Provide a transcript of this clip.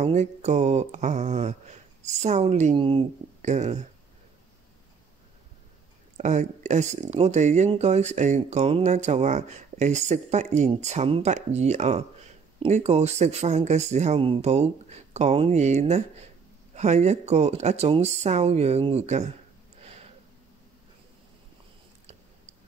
呢個修煉嘅。我哋應該講啦，就話食不言，寢不語啊。呢個食飯嘅時候唔好講嘢呢，係一種修養嚟㗎。